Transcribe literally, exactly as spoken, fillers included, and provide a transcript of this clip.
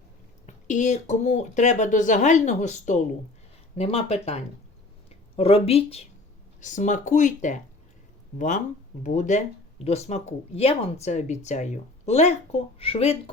І кому треба до загального столу, нема питань. Робіть, смакуйте, вам буде до смаку. Я вам це обіцяю. Легко, швидко.